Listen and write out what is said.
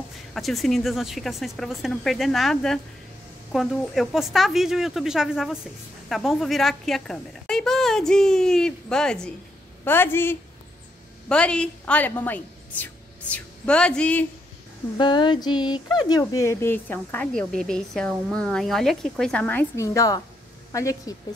Ative o sininho das notificações pra você não perder nada. Quando eu postar vídeo, o YouTube já avisar vocês, tá bom? Vou virar aqui a câmera. Oi, Buddy! Buddy! Buddy! Buddy! Olha, mamãe. Buddy! Buddy! Cadê o bebezão? Cadê o bebezão, mãe? Olha que coisa mais linda, ó. Olha aqui, pessoal.